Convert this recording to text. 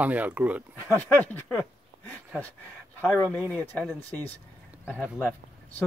Finally outgrew it. Pyromania tendencies I have left. So